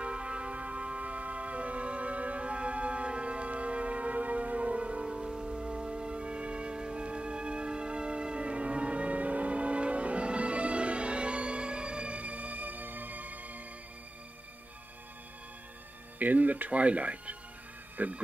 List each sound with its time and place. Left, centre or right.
0.0 s music: right
5.0 s music: centre; by 13.6 s right
16.2 s speech: right